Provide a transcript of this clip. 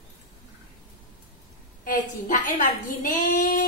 Eh, cingakin marginé.